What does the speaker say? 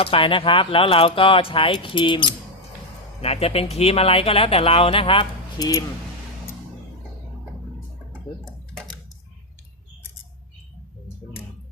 ไปนะครับ แล้วเราก็ใช้ครีม นะจะเป็นครีมอะไรก็แล้วแต่เรานะครับครีม ขึ้นมา